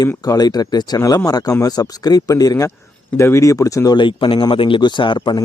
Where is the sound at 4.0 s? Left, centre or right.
Left.